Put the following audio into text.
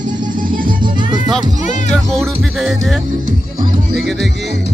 সব খুব জোর বহুরূপী পেয়েছে। দেখে দেখি।